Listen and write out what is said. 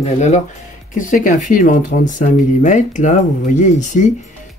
Alors, qu'est-ce que c'est qu'un film en 35 mm? Là, vous voyez ici,